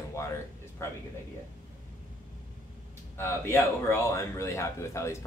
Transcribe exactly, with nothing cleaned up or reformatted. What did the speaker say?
Water is probably a good idea. Uh, but yeah, overall, I'm really happy with how these